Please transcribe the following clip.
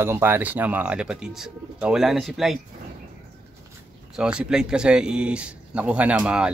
Bagong pares niya, mga kalapatids. So wala na si Flight. So si Flight kasi is nakuha na, mga.